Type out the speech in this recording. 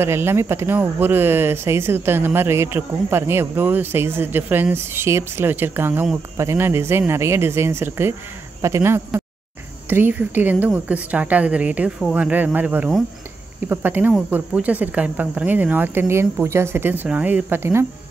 எல்லாமே பார்த்தீங்கன்னா ஒவ்வொரு சைஸுக்கு தகுந்த மாதிரி ரேட் இருக்கும். பாருங்கள், எவ்வளோ சைஸு டிஃப்ரென்ஸ் ஷேப்ஸில் வச்சுருக்காங்க. உங்களுக்கு பார்த்தீங்கன்னா டிசைன் நிறைய டிசைன்ஸ் இருக்குது. பார்த்தீங்கன்னா 350லேருந்து உங்களுக்கு ஸ்டார்ட் ஆகுது ரேட்டு, 400 அது மாதிரி வரும். இப்போ பார்த்தீங்கன்னா உங்களுக்கு ஒரு பூஜா செட் காமிப்பாங்க பாருங்கள். இது நார்த் இந்தியன் பூஜா செட்டுன்னு சொன்னாங்க. இது பார்த்தீங்கன்னா.